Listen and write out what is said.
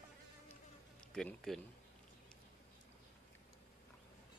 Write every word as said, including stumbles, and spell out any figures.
กึ๋นกึ๋น